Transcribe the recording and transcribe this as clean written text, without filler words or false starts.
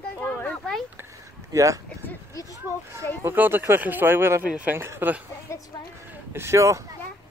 Go down that way. Yeah. You just walk straight. We'll go the quickest way, wherever you think. But this way. You sure? Yeah.